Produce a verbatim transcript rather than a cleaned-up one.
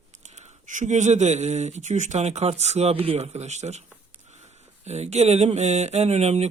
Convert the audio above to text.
Şu göze de iki üç tane kart sığabiliyor arkadaşlar. E, gelelim e, en önemli.